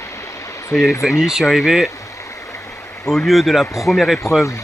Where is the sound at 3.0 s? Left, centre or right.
Centre.